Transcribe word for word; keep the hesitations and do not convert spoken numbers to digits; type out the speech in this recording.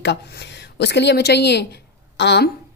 का। उसके लिए हमें चाहिए आम।